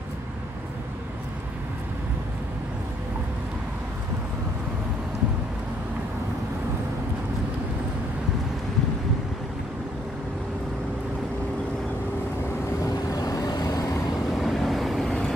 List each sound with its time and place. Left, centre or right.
13.1 s vehicle: left
14.3 s vehicle: centre